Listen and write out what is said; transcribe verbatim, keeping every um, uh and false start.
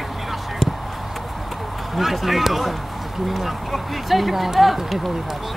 Muita comunicação. Aqui não há. Não dá rivalidades.